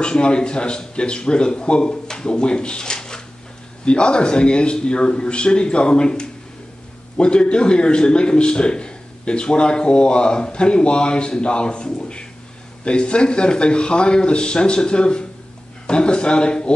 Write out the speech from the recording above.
Personality test gets rid of, quote, the wimps. The other thing is your city government, what they do here is they make a mistake. It's what I call penny wise and dollar foolish. They think that if they hire the sensitive, empathetic,